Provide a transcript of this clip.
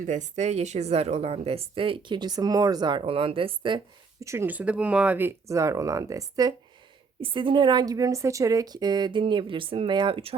Deste, yeşil zar olan deste. İkincisi mor zar olan deste. Üçüncüsü de bu mavi zar olan deste. İstediğin herhangi birini seçerek dinleyebilirsin veya üç